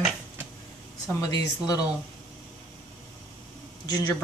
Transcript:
Some of these little gingerbread.